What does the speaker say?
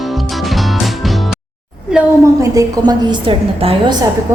Hello mga kainday ko, mag-start na tayo. Sabi ko,